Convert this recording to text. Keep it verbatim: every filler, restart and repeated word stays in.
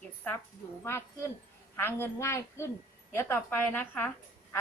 ก็บทรัพย์อยู่มากขึ้น หาเงินง่ายขึ้น เดี๋ยวต่อไปนะคะ